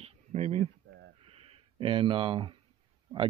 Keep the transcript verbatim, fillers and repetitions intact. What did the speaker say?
Maybe. And uh, I